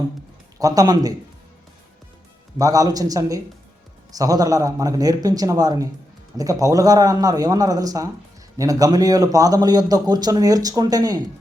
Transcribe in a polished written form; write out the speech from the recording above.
కొంతమంది బాగా ఆలోచించండి సహోదరులారా, మనకు నేర్పించిన వారిని. అందుకే పౌలు గారు అన్నారు, ఏమన్నారో తెలుసా? నేను గమలీయేలు పాదముల యొద్ద కూర్చొని నేర్చుకుంటేనే.